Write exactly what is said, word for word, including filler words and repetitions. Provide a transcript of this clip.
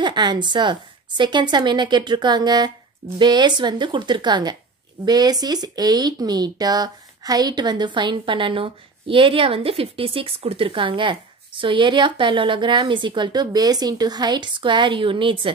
Answer. Second sum என்ன கேட்டிருக்காங்க? Base வந்து கொடுத்துருக்காங்க. Base is eight meter. Height வந்து ஃபைண்ட் பண்ணணும். ஏரியா வந்து ஃபிஃப்டி சிக்ஸ் கொடுத்துருக்காங்க. So area of parallelogram is equal to base into height square units.